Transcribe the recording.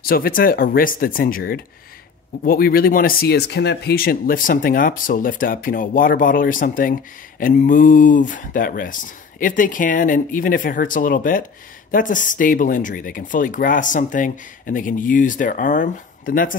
So if it's a wrist that's injured, what we really want to see is, can that patient lift something up? So lift up, a water bottle or something and move that wrist. If they can, and even if it hurts a little bit, that's a stable injury. They can fully grasp something and they can use their arm. Then that's a